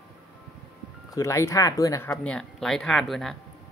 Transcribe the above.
คือไร้ธาตุด้วยนะครับเนี่ยไร้ธาตุด้วยนะ